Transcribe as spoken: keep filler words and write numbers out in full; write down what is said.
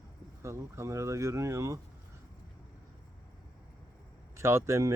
Bakalım kamerada görünüyor mu? Kağıt emme.